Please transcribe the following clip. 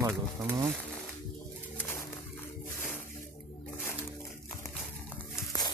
ناقص. تمام.